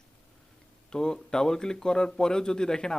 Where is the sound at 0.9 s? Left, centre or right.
Centre.